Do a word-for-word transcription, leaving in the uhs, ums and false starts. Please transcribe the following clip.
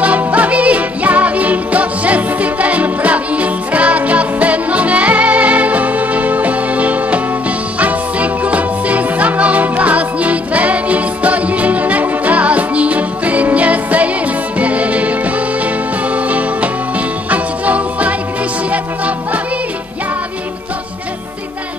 To baví, já vím to, že jsi ten pravý, zkrátka fenomén. Ať si kluci za mnou blázní, tvé místo jim neuprázdním, klidně se jim směj. Ať doufaj, když je to baví, já vím to, že jsi ten.